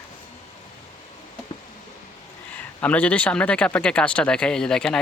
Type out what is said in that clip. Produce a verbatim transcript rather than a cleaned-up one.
আমরা যদি সামনে থেকে আপনাকে কাজটা দেখাই, এই যে দেখেন।